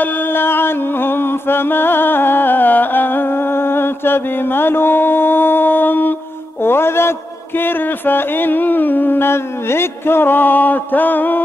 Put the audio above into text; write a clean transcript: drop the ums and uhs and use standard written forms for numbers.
عنهم فما أنت بملوم وذكر فإن الذكرى.